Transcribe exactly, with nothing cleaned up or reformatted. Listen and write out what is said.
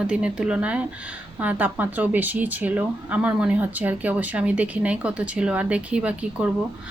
দিনের তুলনায় তাপমাত্রাও বেশিই ছিল আমার মনে হচ্ছে আর কি। অবশ্য আমি দেখি নাই কত ছিল, আর দেখি বা কী করব।